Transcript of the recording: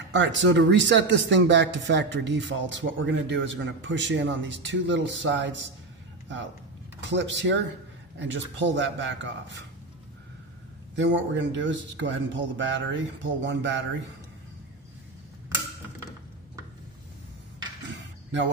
All right, so to reset this thing back to factory defaults, what we're gonna do is we're gonna push in on these two little sides clips here and just pull that back off. Then what we're gonna do is just go ahead and pull the battery, pull one battery. Now